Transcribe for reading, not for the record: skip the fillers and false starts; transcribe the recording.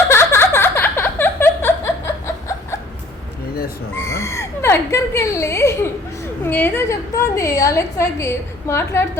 ఏం చేస్తున్నావు? దగ్గరికి వెళ్ళి ఏదో చెప్తోంది అలెక్సాకి మాట్లాడుతూ.